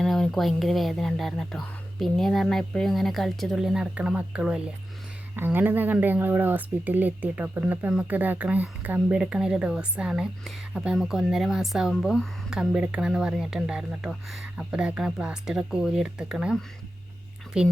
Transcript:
അവനക്ക് ഭയങ്കര വേദന ഉണ്ടായിരുന്നു കേട്ടോ. പിന്നെയെന്ന് പറഞ്ഞാൽ എപ്പോഴും ഇങ്ങനെ കളിച്ച് തുള്ളി നടക്കണ മക്കളും അല്ലേ. അങ്ങനെ ഇതാ കണ്ട് ഞങ്ങളിവിടെ ഹോസ്പിറ്റലിൽ എത്തിയിട്ടോ. അപ്പോൾ ഇന്നിപ്പോൾ നമുക്ക് ഇതാക്കണ കമ്പി എടുക്കണ ഒരു ദിവസമാണ്. അപ്പോൾ നമുക്ക് 1.5 മാസമാകുമ്പോൾ കമ്പി എടുക്കണമെന്ന് പറഞ്ഞിട്ടുണ്ടായിരുന്നു കേട്ടോ. അപ്പോൾ ഇതാക്കണ പ്ലാസ്റ്ററൊക്കെ ഊരി എടുത്തേക്കണ്. പിന്നെ.